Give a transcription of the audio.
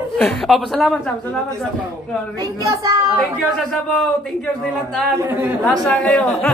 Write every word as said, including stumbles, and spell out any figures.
Oh, pasalamat sa, pasalamat sa. Thank you sa Thank you sa sabaw, thank you sa nilatan. Lasa kayo.